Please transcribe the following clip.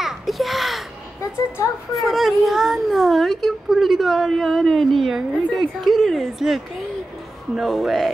Yeah. That's a tub for Ariana. I can put a little Ariana in here. Look how cute it is. Look. Baby. No way.